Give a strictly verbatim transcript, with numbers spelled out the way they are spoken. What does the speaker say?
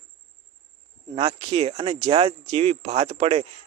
નાખીએ અને જ્યાં જેવી ભાત પડે.